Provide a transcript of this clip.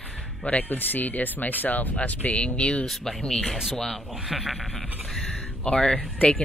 But I could see this myself as being used by me as well. Or taken.